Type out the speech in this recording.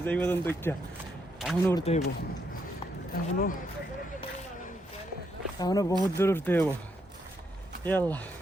এই পর্যন্ত ইচ্ছা এখনো উঠতে হইব, এখনো এখনো বহুত দূর উঠতে হইব। এ আল্লাহ।